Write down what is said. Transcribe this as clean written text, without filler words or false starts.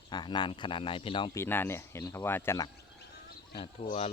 นานขนาดไหนพี่น้องปีหน้าเนี่ยเห็นครับว่าจะหนัก ทัวร์